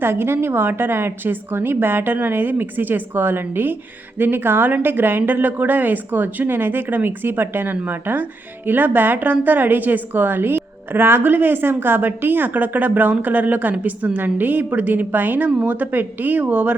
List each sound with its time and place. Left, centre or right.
0.0 s a woman's voice: right